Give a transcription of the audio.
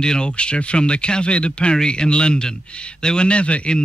Indian Orchestra from the Café de Paris in London. They were never in